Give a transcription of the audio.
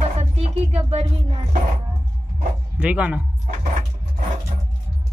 बसंती की गब्बर भी नाचेगा। यही गाना।